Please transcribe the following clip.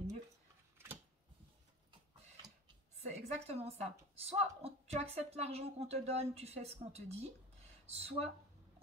Mieux. C'est exactement ça. Soit tu acceptes l'argent qu'on te donne, tu fais ce qu'on te dit, soit